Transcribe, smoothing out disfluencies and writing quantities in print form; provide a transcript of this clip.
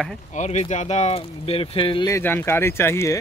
और भी ज़्यादा बेरफेले जानकारी चाहिए।